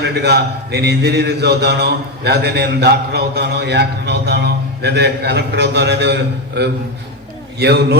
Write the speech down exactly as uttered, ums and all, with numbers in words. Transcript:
గా నేను ఇంజనీరింగ్ చదువుతాను, లేకపోతే నేను డాక్టర్ అవుతాను, యాక్టర్ అవుతాను, లేదా కలెక్టర్ అవుతాను, లేదా ఏ.